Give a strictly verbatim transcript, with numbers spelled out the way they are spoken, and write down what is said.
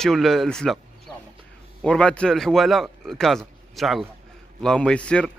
للسلا. ان شاء الله. وربعه الحواله كازا ان شاء الله. اللهم يسر.